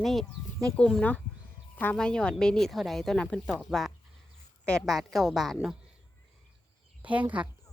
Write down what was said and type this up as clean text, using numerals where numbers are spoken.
ในกลุ่มเนาะ ถามว่ายอดเบนิเท่าใดตอนนั้นเพิ่นตอบว่า8 บาท9 บาทเนาะ แพงคัก